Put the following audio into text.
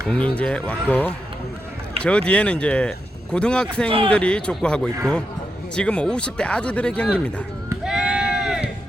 공이 이제 왔고 저 뒤에는 이제 고등학생들이 족구하고 있고 지금은 50대 아재들의 경기입니다.